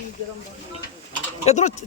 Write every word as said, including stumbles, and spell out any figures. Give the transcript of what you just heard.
এ তোর।